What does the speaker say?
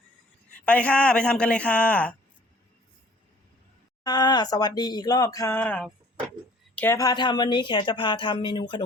ไปค่ะ ไปทำกันเลยค่ะ ค่ะ สวัสดีอีกรอบค่ะ แขพาทำวันนี้แขจะพาทำเมนูขนม